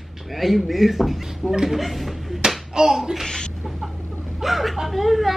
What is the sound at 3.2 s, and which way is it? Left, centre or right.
Laughter, left.